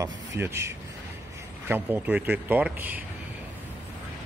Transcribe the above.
Fiat, que é 1.8 e-Torque.